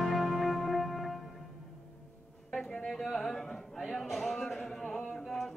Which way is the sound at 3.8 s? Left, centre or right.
Centre.